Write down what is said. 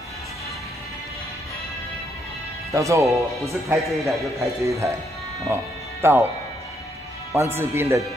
到时候我不是开这一台就开这一台哦，到汪志斌的。